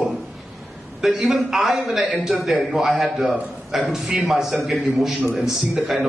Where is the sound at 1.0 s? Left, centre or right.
Centre.